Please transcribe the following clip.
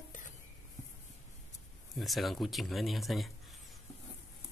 Ini sarang kucing lah ni rasanya.